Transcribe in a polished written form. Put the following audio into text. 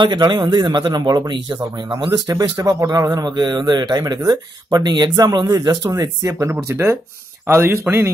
கேட்டாலும் வந்து இந்த மெத்தட் நம்ம ஃபாலோ பண்ணி ஈஸியாக சால்வ் பண்ணிக்கலாம். நம்ம வந்து ஸ்டெப் பை ஸ்டெப்பாக போட்டனால வந்து நமக்கு வந்து டைம் எடுக்குது. பட் நீங்கள் எக்ஸாம்பிள் வந்து ஜஸ்ட் வந்து HCF கண்டுபிடிச்சிட்டு அதை யூஸ் பண்ணி.